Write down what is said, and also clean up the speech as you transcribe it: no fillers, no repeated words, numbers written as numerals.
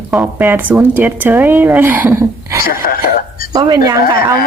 ออก807เฉยเลย ว่าเป็นหยังค่ะ เอาให